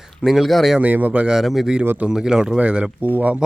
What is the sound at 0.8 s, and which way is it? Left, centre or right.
Speech, right.